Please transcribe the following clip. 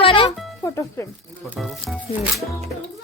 Photo frame.